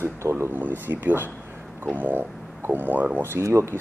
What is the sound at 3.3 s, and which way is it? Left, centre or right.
Speech, right.